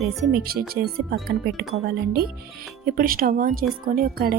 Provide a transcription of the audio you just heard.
వేసి మిక్సీ చేసి పక్కన పెట్టుకోవాలండి. ఇప్పుడు స్టవ్ ఆన్ చేసుకొని ఒక కడాయి.